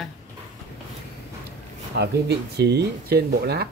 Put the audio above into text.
Ở cái vị trí trên bộ lát.